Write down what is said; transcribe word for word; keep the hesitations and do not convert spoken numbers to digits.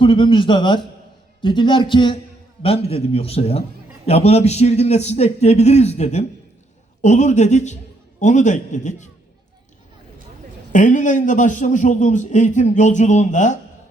Kulübümüz de var. Dediler ki ben mi dedim yoksa ya? Ya buna bir şiir dinletisi de ekleyebiliriz dedim. Olur dedik, onu da ekledik. Eylül ayında başlamış olduğumuz eğitim yolculuğunda.